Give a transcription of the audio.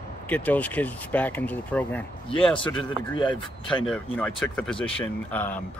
Get those kids back into the program? Yeah, so to the degree I've kind of, I took the position.